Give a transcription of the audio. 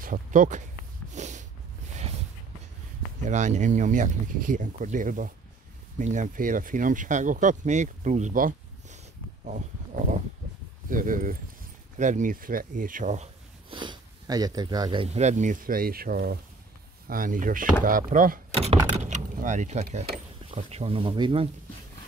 Hattok. A lányaim nyomják nekik ilyenkor délba mindenféle finomságokat, még pluszba a Red Millsre és a egyetek drágáim, Red Millsre és a ánizsos tápra. Várj, itt le kell kapcsolnom a villanyt.